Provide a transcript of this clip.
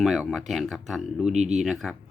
ใหม่ออกมาแทนครับท่านดูดีๆนะครับ